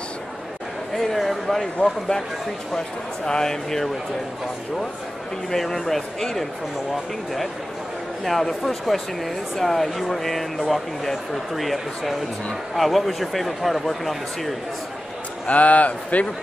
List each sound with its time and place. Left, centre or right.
0.9 s speech: centre
3.3 s speech: centre
5.5 s speech: centre
8.2 s speech: centre
15.4 s a man's voice: left